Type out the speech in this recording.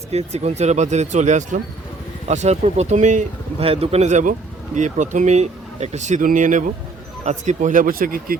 আজকে চিকনছড়া বাজারে চলে আসলাম। আসার পর প্রথমেই ভাইয়ের দোকানে যাব, গিয়ে প্রথমেই একটা সিঁদুর নিয়ে নেব। আজকে পয়লা বৈশাখে কী